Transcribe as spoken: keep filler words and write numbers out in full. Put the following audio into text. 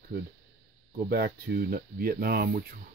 Could go back to Vietnam, which